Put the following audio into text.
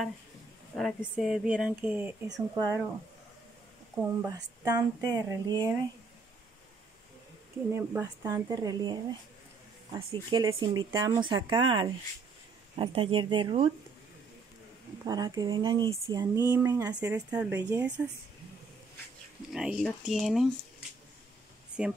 Para que ustedes vieran que es un cuadro con bastante relieve. Tiene bastante relieve. Así que les invitamos acá al taller de Ruth para que vengan y se animen a hacer estas bellezas. Ahí lo tienen.